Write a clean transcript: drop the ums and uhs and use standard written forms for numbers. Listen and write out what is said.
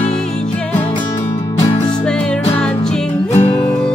节，虽然经历。